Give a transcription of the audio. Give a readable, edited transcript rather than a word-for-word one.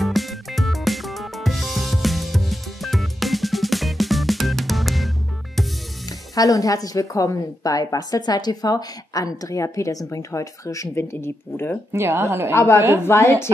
Hallo und herzlich willkommen bei Bastelzeit TV. Andrea Petersen bringt heute frischen Wind in die Bude. Ja, hallo Enke. Aber gewaltig.